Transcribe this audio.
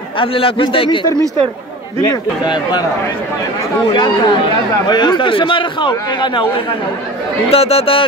Hazle la cuenta de que... Mister, mister. Dime. Uy, que se me ha rajado. He ganado, he ganado. Ta, ta, ta.